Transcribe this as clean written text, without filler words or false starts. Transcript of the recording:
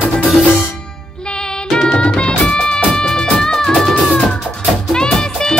लैला मैं लैला ऐसी।